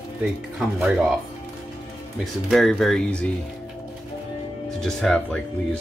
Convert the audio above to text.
They come right off. Makes it very, very easy to just have like leaves.